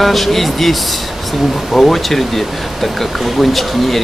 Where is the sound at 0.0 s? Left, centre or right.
Centre.